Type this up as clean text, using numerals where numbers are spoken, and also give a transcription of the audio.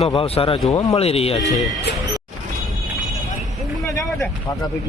ભાવ સારા જોવા મળી રહ્યા છે.